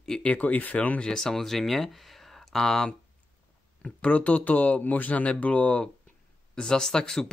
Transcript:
Jako i film, že samozřejmě. A proto to možná nebylo zas tak super.